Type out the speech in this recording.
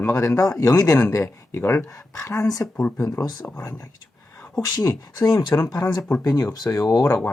얼마가 된다? 0이 되는데 이걸 파란색 볼펜으로 써보란 이야기죠. 혹시 선생님 저는 파란색 볼펜이 없어요 라고.